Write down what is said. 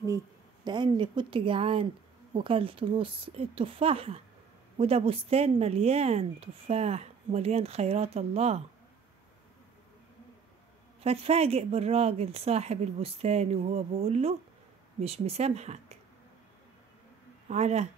لأني كنت جعان وكلت نص التفاحة، وده بستان مليان تفاح ومليان خيرات الله. فتفاجئ بالراجل صاحب البستان وهو بيقول له مش مسامحك على.